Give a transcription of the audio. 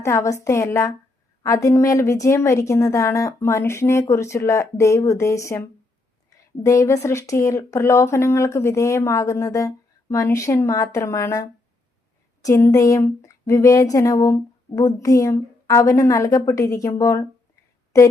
അവസ്ഥയല്ല, അതിന്മേൽ വിജയം വരിക്കുന്നതാണ് മനുഷ്യനെക്കുറിച്ചുള്ള ദൈവോദ്ദേശ്യം. ദൈവസൃഷ്ടിയിൽ പ്രലോഭനങ്ങൾക്ക് വിധേയമാകുന്നത് മനുഷ്യൻ മാത്രമാണ്. ചിന്തയും വിവേചനവും ബുദ്ധിയും അവന് നൽകപ്പെട്ടിരിക്കുമ്പോൾ.